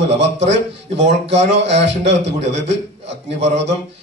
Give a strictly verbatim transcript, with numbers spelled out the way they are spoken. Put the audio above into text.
അപ്പൊ അത്രയും ഈ വോൾക്കാനോ ആഷിന്റെ അകത്ത് കൂടി, അതായത് അഗ്നിപർവ്വതം.